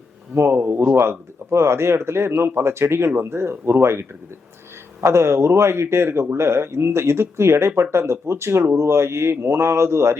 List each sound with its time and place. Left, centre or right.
0.4 s speech: right
5.0 s speech: right